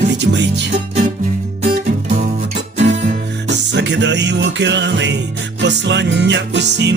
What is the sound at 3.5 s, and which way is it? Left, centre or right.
Music, right.